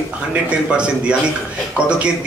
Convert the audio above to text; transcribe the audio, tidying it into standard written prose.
110% দিই। আমি কত কে।